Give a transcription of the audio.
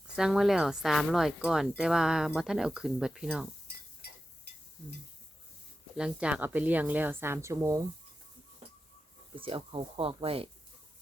สั่งมาแล้ว300ก้อน แต่ว่าบ่ทันเอาขึ้นเบิดพี่น้อง หลังจากเอาไปเลี้ยงแล้ว3 ชั่วโมง ก็สิเอาเข้าคอกไว้